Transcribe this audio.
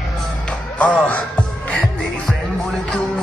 तेरी फ्रेंड बोले तू।